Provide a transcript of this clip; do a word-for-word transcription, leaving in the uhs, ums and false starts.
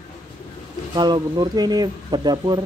Kalau menurutku ini berdapur.